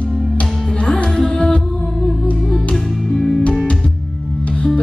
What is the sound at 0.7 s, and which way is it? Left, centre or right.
Music, left.